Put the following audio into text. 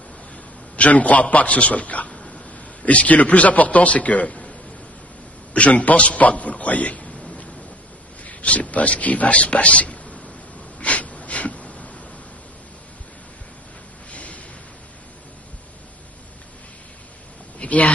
Je ne crois pas que ce soit le cas. Et ce qui est le plus important, c'est que je ne pense pas que vous le croyez. Je sais pas ce qui va se passer. Eh bien,